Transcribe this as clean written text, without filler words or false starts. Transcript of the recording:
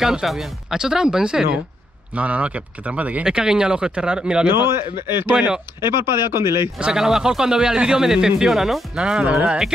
Encanta. Bien. ¿Ha hecho trampa, en serio? No. No, ¿qué trampa de qué? Es que ha guiñado el ojo este raro. Mira, no, es que bueno, he parpadeado con delay. O sea, que a lo mejor cuando vea el vídeo me decepciona, ¿no? No, de verdad, ¿eh? Es que